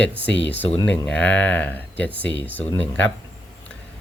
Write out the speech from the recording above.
7401 7401 ครับ